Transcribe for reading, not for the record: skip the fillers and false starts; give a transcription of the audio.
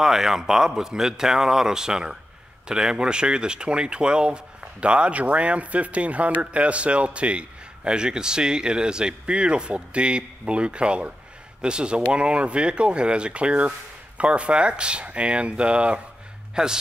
Hi, I'm Bob with Midtown Auto Center. Today I'm going to show you this 2012 Dodge Ram 1500 SLT. As you can see, it is a beautiful deep blue color. This is a one-owner vehicle. It has a clear Carfax and has